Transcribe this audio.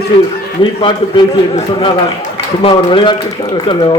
நீ பாட்டு பேசி என்று சொன்னாராம். சும்மா ஒரு விளையாட்டுக்காக சொல்ல.